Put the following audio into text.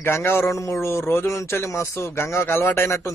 గంగా 2-3 రోజుల నుంచి మస్తు గంగాకు అలవాటు అయినట్టు.